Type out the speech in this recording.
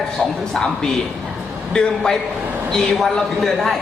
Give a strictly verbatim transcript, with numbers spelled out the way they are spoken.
สองถึงสามปี ดื่มไปกี่วันเราถึงเดินได้